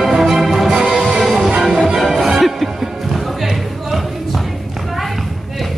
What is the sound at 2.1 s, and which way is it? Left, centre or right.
Music, centre.